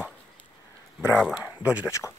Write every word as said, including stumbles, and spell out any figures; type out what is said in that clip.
Bravo, dođi, dečko.